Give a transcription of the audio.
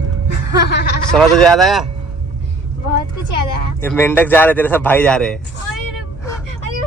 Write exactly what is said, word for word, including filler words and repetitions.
सोना तुझे याद आया? बहुत कुछ याद आया। ये मेंढक जा रहे, तेरे सब भाई जा रहे हैं। अरे।